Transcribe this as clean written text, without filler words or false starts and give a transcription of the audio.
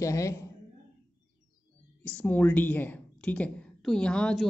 क्या है, small D है, ठीक है। तो यहाँ जो।